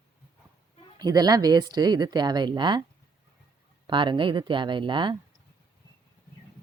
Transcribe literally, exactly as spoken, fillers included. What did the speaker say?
இதெல்லாம் வேஸ்ட்டு, இது தேவையில்லை. பாருங்கள், இது தேவையில்லை.